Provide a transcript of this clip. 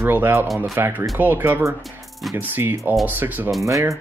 Drilled out on the factory coil cover. You can see all six of them there.